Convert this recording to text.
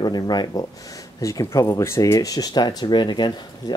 Running right, but as you can probably see, it's just starting to rain again.